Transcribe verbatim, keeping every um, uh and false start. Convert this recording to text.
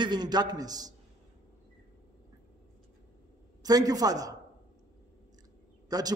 Living in darkness. Thank you, Father, that you.